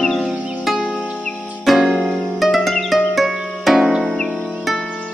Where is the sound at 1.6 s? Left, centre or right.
Centre.